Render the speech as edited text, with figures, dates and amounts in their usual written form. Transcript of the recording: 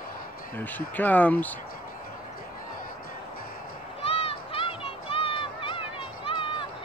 There she comes.